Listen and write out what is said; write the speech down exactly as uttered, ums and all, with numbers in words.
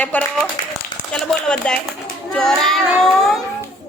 કરો. ચલો, બોલો બધાય. ચોરાણું.